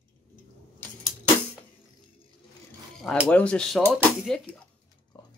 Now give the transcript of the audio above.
Agora você solta e vem aqui, ó.